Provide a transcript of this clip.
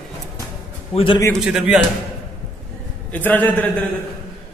वो इधर भी है कुछ, इधर भी आ जा, इधर आ जा, इधर इधर इधर।